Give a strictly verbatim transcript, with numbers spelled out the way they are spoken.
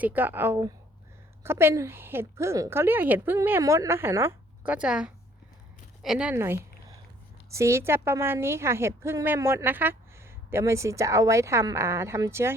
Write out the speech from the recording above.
สีก็เอา เขาเป็นเห็ดผึ้งเขาเรียกเห็ดผึ้งแม่มดเนาะค่ะเนาะก็จะ ไอ้นั่นหน่อย สีจะประมาณนี้ค่ะ เห็ดผึ้งแม่มดนะคะ เดี๋ยวแม่สีจะเอาไว้ทำอ่าทำเชื้อ